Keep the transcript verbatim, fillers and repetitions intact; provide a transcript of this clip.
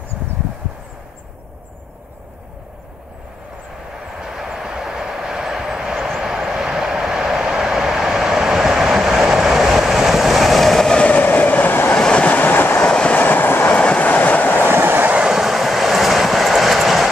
(no speech)